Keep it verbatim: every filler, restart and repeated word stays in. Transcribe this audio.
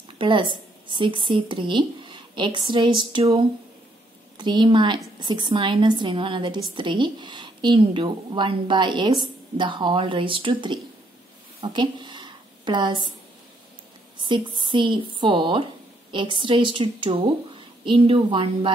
Plus six C three x raise to three mi six minus three എന്ന് പറഞ്ഞാൽ that is three into one by x the whole raise to three. Okay, plus six C four x raise to two into one by.